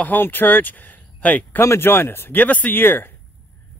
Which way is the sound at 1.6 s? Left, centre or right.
Left.